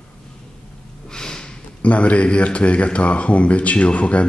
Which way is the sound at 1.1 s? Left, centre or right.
Centre.